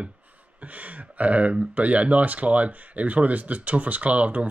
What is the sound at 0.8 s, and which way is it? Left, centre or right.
Speech, right.